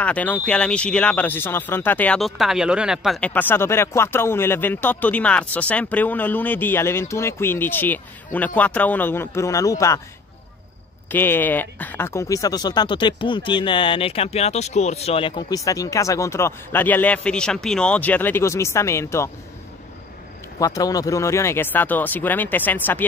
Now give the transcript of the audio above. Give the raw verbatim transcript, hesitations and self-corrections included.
Non qui all'Amici di Labaro, si sono affrontate ad Ottavia. L'Orione è, pa- è passato per quattro a uno il ventotto di marzo, sempre un lunedì alle ventuno e quindici, un quattro a uno per una Lupa che ha conquistato soltanto tre punti in, nel campionato scorso, li ha conquistati in casa contro la D L F di Ciampino, oggi Atletico Smistamento. quattro a uno per un Orione che è stato sicuramente senza pietà.